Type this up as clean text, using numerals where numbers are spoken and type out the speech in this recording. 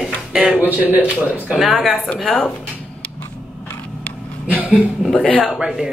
And with your nip slips coming. Now I got some help. Look at help right there.